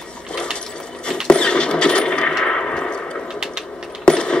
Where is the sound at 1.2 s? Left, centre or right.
Left.